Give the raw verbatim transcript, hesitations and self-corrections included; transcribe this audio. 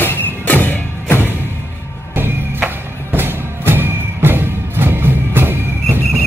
(no speech)